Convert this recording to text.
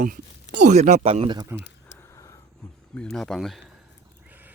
โอ้ เฮ็ดนาปังกันนะครับ มีนาปังเลย